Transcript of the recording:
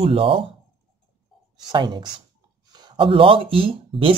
Log sin x। अब log e base।